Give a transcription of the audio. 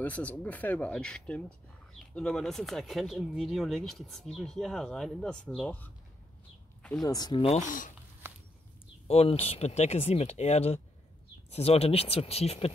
Größe ist ungefähr übereinstimmt. Und wenn man das jetzt erkennt im Video, lege ich die Zwiebel hier herein in das Loch. In das Loch. Und bedecke sie mit Erde. Sie sollte nicht zu tief bedeckt.